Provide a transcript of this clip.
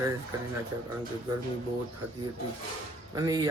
કરી નાખ્યા, કારણ કે ગરમી બહુ થતી હતી અને એ.